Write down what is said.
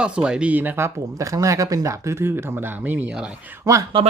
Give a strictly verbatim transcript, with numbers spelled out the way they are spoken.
สวยดีนะครับผมแต่ข้างหน้าก็เป็นดาบทื่อๆธรรมดาไม่มีอะไรมาเรามา